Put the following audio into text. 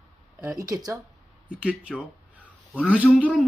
있겠죠? 있겠죠. 어느 정도로.